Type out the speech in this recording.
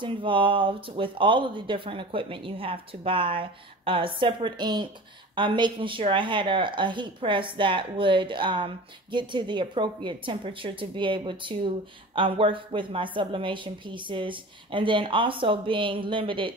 Involved with all of the different equipment you have to buy, separate ink, making sure I had a heat press that would get to the appropriate temperature to be able to work with my sublimation pieces, and then also being limited.